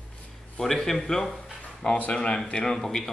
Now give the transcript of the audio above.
Por ejemplo, vamos a ver una integral un poquito